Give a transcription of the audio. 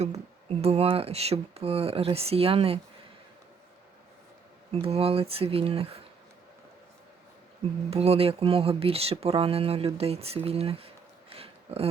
Щоб росіяни вбивали цивільних. Було якомога більше поранено людей цивільних.